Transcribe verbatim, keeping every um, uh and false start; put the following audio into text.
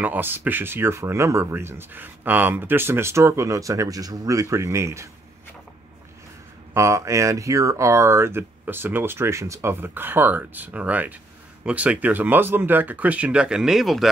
Auspicious year for a number of reasons. Um, but there's some historical notes on here, which is really pretty neat. Uh, and here are the, some illustrations of the cards. All right. Looks like there's a Muslim deck, a Christian deck, a naval deck,